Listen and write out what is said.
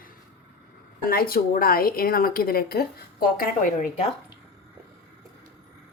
നന്നായി ചൂടായി. ഇനി നമുക്കിതിലേക്ക് കോക്കനട്ട് ഓയിൽ ഒഴിക്കാം.